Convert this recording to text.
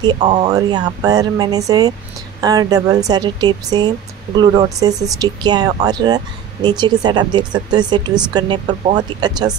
और यहाँ पर मैंने इसे double sided tape से ग्लू डॉट से इसे स्टिक किया है और नीचे की साइड आप देख सकते हो इसे ट्विस्ट करने पर बहुत ही अच्छा।